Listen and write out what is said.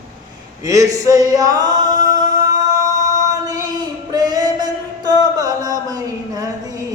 యేసయ్యా, నీ ప్రేమెంతో బలమైనది.